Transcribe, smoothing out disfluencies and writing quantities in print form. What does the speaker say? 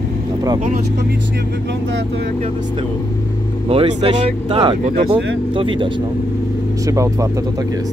Naprawdę. Ponoć komicznie wygląda to, jak jadę z tyłu. Bo jesteś. Tak, bo to widać, no. Szyba otwarta, to tak jest.